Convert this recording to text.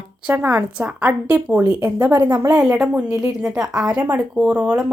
ഭക്ഷണമാണെന്ന് വെച്ചാൽ അടിപൊളി. എന്താ പറയുക, നമ്മൾ ഇലയുടെ മുന്നിലിരുന്നിട്ട് അരമണിക്കൂറോളം.